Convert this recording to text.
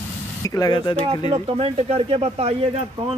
ठीक लगा था देख आप लोग कमेंट करके बताइएगा कौन।